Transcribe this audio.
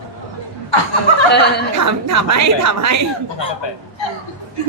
ถามให้ถามให้ ต้องทำแปลก